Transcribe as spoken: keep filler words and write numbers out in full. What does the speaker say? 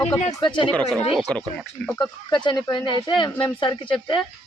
ఒక కుక్క చనిపోయింది. ఒకరొకరు ఒకరొకరు మాట్లాడండి. ఒక కుక్క చనిపోయింది. అయితే మేము సరికి చెప్తే.